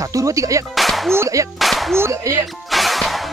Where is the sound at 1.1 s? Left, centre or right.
Right.